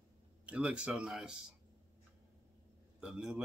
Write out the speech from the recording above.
It looks so nice. The new